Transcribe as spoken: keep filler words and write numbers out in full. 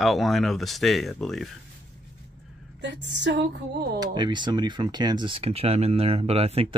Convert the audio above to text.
Outline of the state, I believe. That's so cool. Maybe somebody from Kansas can chime in there, but I think